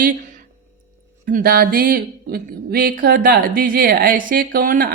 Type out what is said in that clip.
दादी वेख दीजे. ऐसे कवन.